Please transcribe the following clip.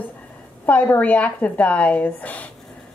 Fiber reactive dyes.